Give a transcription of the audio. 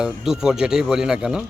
দুপুর যেটাই বলি না কেন।